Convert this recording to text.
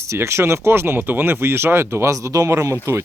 Якщо не в кожному, то вони виїжджають до вас додому, ремонтують.